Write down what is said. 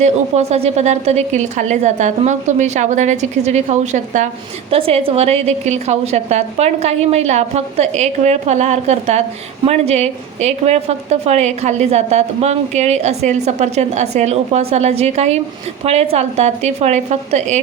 उपवासाचे पदार्थ देखील खाल्ले जातात. मग तुम्ही साबुदाण्याची खिचडी खाऊ शकता, तसेच वरई देखील खाऊ शकतात. पण काही महिला फक्त एक वेळ फलाहार करतात, म्हणजे एक वेळ फक्त फळे खाल्ली जातात. मग केळी असेल, सफरचंद असेल, उपवासाला जे काही फळे चालतात ती फळे फक्त एक.